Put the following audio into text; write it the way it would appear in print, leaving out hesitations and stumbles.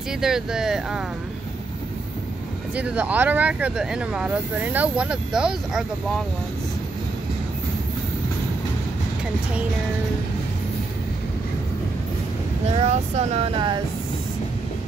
It's either the Autorack or the Intermodals, but I know one of those are the long ones. Containers. They're also known as